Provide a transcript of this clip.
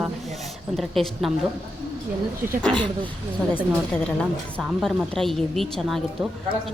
ಒಂಥರ ಟೇಸ್ಟ್ ನಮ್ಮದು. So guys, ನೋಡ್ತಾ ಇದ್ದೀರಲ್ಲ, ಸಾಂಬಾರು ಮಾತ್ರ ಹೆವಿ ಚೆನ್ನಾಗಿತ್ತು.